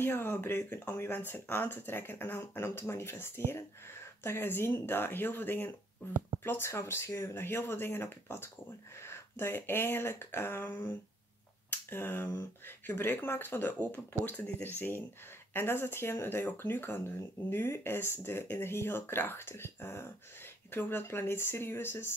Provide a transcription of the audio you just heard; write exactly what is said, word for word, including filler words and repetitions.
Gaat gebruiken om je wensen aan te trekken en om, en om te manifesteren, dan ga je zien dat heel veel dingen plots gaan verschuiven, dat heel veel dingen op je pad komen. Dat je eigenlijk um, um, gebruik maakt van de open poorten die er zijn. En dat is hetgeen dat je ook nu kan doen. Nu is de energie heel krachtig. Uh, ik geloof dat de planeet Sirius is.